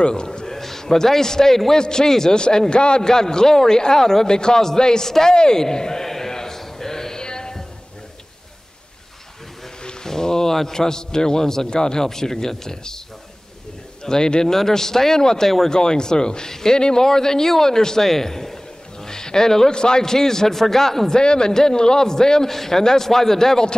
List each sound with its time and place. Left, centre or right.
0.1 s a man's voice: left
0.5 s a man's voice: centre
2.3 s a man's voice: left
3.1 s a man's voice: left
4.3 s a man's voice: left
6.0 s music: centre
10.0 s a sound: centre
10.5 s a man's voice: centre
14.0 s a man's voice: left
18.1 s a sound: centre
19.7 s speech: left; by 21.1 s centre
21.1 s a man's voice: left